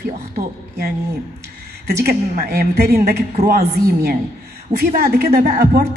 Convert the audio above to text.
في أخطاء يعني. فدي كان يعني متهيألي ان ده كان crew عظيم يعني. وفي بعد كده بقى part.